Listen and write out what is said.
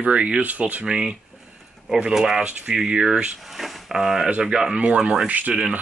Very useful to me over the last few years as I've gotten more and more interested in